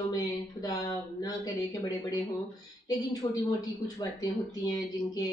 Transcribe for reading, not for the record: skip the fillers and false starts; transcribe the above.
में खुदा ना करे कि बड़े बड़े हों, लेकिन छोटी मोटी कुछ बातें होती हैं जिनके।